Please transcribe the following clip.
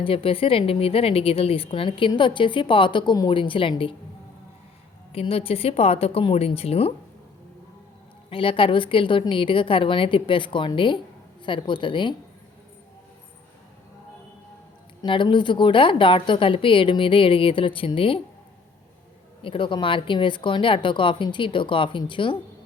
అని చెప్పేసి 2 మీద 2 గీతలు తీసుకున్నాను. కింద వచ్చేసి పాతకు 3 ఇంచులండి. కింద వచ్చేసి పాతకు 3 ఇంచులు. ఇలా కర్వ్ స్కేల్ తోటి నీట్గా కర్వ్ అనేది తిప్పేసుకోండి, సరిపోతుంది. నడుము లూజు కూడా డాట్తో కలిపి 7 మీద 7 గీతలు వచ్చింది. ఇక్కడ ఒక మార్కింగ్ వేసుకోండి, అటు ఒక హాఫ్ ఇంచు, ఇటు ఒక హాఫ్ ఇంచు.